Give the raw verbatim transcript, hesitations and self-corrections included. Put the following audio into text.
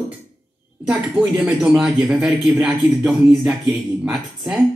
Tak půjdeme to mládě veverky vrátit do hnízda k její matce.